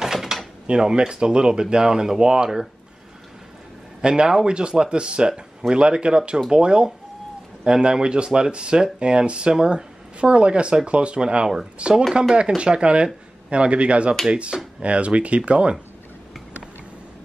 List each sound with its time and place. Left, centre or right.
0.0 s door: centre
0.7 s speech: right
4.0 s speech: centre